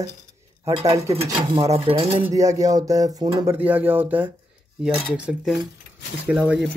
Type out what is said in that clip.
हर tile के पीछे हमारा ब्रांड नेम दिया गया होता है, फ़ोन नंबर दिया गया होता है, ये आप देख सकते हैं। इसके अलावा ये।